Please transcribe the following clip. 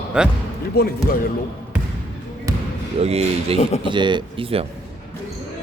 에? 1번에 누가 옐로우? 여기 이제 이수영.